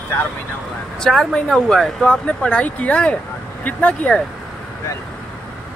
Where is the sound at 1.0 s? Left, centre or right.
Centre.